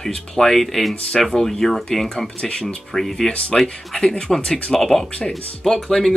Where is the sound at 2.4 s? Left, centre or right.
Centre.